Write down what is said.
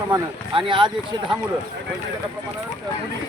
प्रमाणे आणि आज 110 मुलं 200 गटाप्रमाणे मुली.